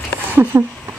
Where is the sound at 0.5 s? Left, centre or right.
Right.